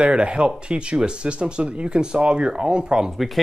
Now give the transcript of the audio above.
There to help teach you a system so that you can solve your own problems. We